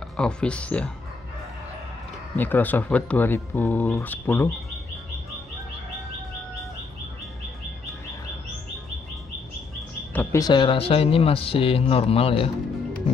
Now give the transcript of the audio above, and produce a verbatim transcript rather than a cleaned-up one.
Office ya, Microsoft Word dua ribu sepuluh. Tapi saya rasa ini masih normal ya.